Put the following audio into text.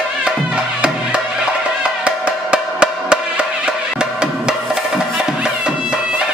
(no speech)